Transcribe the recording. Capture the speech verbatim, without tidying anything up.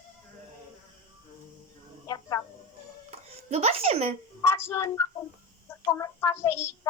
Jak prawda. Zobaczymy. Patrzyłem na kom- komentarze i